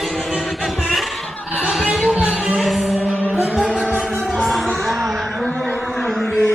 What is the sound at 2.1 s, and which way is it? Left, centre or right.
Music, right.